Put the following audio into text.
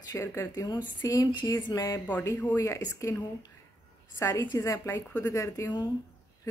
Share करती हूँ। Same चीज़ मैं बॉडी हो या स्किन हो, सारी चीज़ें अप्लाई खुद करती हूँ।